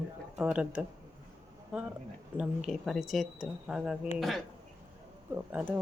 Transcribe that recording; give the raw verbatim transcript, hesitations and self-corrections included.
ಅವರದ್ದು ನಮಗೆ ಪರಿಚಯ ಇತ್ತು, ಹಾಗಾಗಿ ಅದು.